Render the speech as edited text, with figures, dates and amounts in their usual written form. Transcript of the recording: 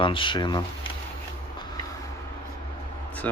Шину. Це